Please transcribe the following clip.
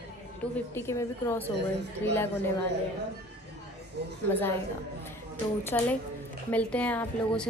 250 के में भी क्रॉस हो गए, 3 लाख होने वाले हैं, मज़ा आएगा। तो चलें मिलते हैं आप लोगों से।